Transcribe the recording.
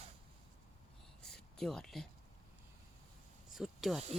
สุดยอดเลย สุดยอดอี